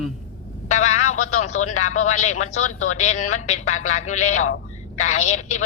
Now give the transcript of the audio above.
แต่ว่าเฮาบ่ต้องสนดับ เพราะว่าเลขมันชนตัวเด่น มันเป็นปักหลักอยู่แล้ว ก็ให้เอฟซี